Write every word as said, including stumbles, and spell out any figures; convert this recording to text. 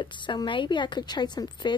So maybe I could try some fish.